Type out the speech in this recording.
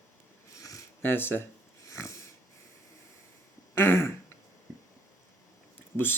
Nəysə. Bu.